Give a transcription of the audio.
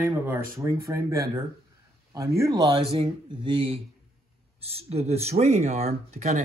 Of our swing frame bender, I'm utilizing the swinging arm to kind of